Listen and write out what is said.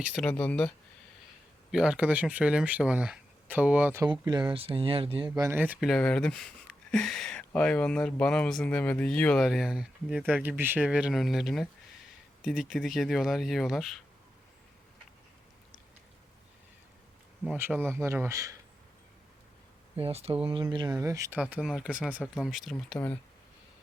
Ekstradan da bir arkadaşım söylemişti bana. Tavuğa tavuk bile versen yer diye. Ben et bile verdim. Hayvanlar bana mısın demedi. Yiyorlar yani. Yeter ki bir şey verin önlerine. Didik didik ediyorlar, yiyorlar. Maşallahları var. Beyaz tavuğumuzun biri nerede? Şu tahtanın arkasına saklanmıştır muhtemelen.